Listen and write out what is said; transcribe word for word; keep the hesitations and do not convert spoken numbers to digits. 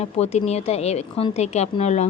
প্রতিনিয়ত এখন থেকে আপনারা লং।